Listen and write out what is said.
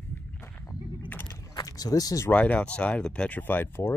So this is right outside of the Petrified Forest.